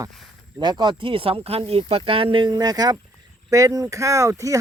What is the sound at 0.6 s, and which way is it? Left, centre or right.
Speech, right.